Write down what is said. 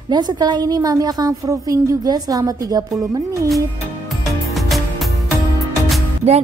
Dan setelah ini Mami akan proofing juga selama 30 menit. Dan